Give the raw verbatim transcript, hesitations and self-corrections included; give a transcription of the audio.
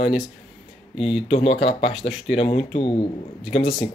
E tornou aquela parte da chuteira muito, digamos assim,